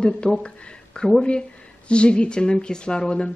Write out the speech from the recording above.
Ток крови с живительным кислородом.